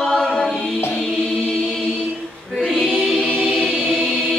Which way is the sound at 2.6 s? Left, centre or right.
Centre.